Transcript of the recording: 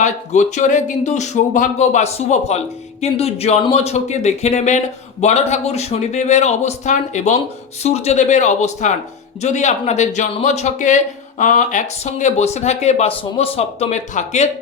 গোচরে কিন্তু সৌভাগ্য বা শুভ ফল, কিন্তু জন্মছকে দেখে নেবেন বড় ঠাকুর শনিদেবের অবস্থান এবং সূর্যদেবের অবস্থান। যদি আপনাদের জন্মছকে একসঙ্গে বসে থাকে বা সমসপ্তমে থাকে,